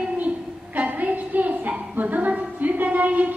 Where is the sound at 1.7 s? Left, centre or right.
Centre.